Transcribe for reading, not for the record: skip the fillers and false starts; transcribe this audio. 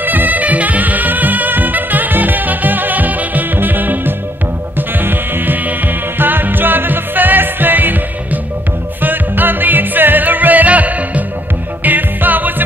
I'm driving the fast lane, foot on the accelerator. If I was a